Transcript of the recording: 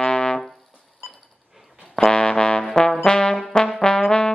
(no speech)